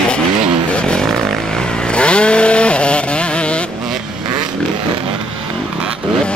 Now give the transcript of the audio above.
(no speech)